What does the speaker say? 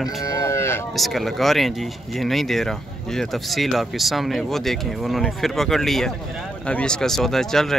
इसका लगा रहे हैं जी, ये नहीं दे रहा। ये तफसील आपके सामने, वो देखें, उन्होंने फिर पकड़ ली है। अभी इसका सौदा चल रहा है।